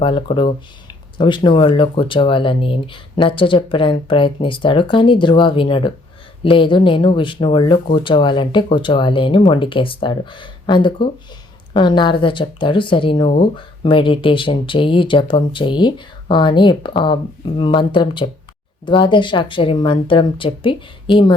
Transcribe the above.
పాలకుడు విష్ణు ఒళ్ళో కూర్చోవాలని నచ్చ చెప్పడానికి ప్రయత్నిస్తాడు. కానీ ధ్రువ వినడు. లేదు, నేను విష్ణు ఒళ్ళో కూర్చోవాలంటే కూర్చోవాలి అని మొండికేస్తాడు. అందుకు నారద చెప్తాడు, సరే నువ్వు మెడిటేషన్ చెయ్యి, జపం చెయ్యి అని మంత్రం ద్వాదశాక్షరి మంత్రం చెప్పి ఈ